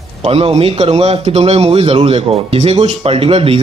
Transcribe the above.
और मैं उम्मीद करूंगा कि तुम लोग मूवी जरूर देखो, जिसे कुछ पर्टिकुलर रीजन।